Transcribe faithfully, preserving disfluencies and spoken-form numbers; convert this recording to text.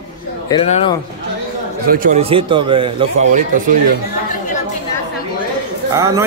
Miren, no, esos choricitos, ve, los favoritos suyos. Ah, no.